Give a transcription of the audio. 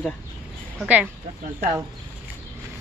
Ok. Trasplantado.